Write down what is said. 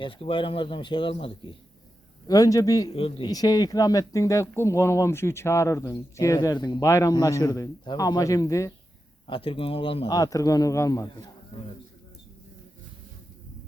Eski bayramlardan bir şey kalmadı ki. Önce bir Öldü. şey ikram ettiğinde kum konu komşuyu çağırırdın, şey ederdin, bayramlaşırdın. Ama Tabii, tabii. şimdi Hatır gönül kalmadı. hatır gönül kalmadı. Evet.